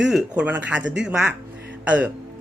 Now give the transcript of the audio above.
้อคนวันอังคารจะดื้อมาก เออ